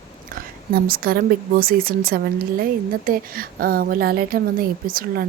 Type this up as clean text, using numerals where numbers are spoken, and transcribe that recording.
നമസ്കാരം. Big boss season 7-ലെ ഇന്നത്തെ ലാലേട്ടൻ വന്ന എപ്പിസോഡിലാണ്.